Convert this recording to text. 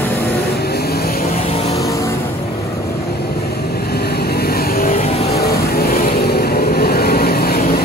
(no speech)